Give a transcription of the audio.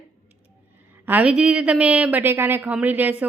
આવી જ રીતે તમે બટેકાને ખમણી લેશો.